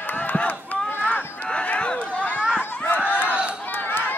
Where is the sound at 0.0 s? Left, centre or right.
Left.